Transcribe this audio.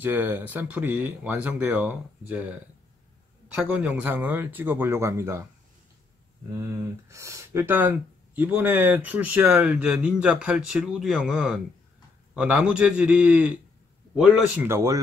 이제 샘플이 완성되어 이제 타건 영상을 찍어 보려고 합니다. 일단 이번에 출시할 이제 닌자 87 우드형은 나무 재질이 월넛입니다.